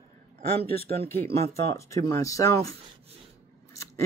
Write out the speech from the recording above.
I'm just going to keep my thoughts to myself.